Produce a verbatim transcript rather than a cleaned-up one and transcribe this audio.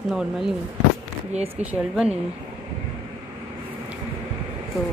Normal ही है। ये इसकी शर्ट बनी है। तो।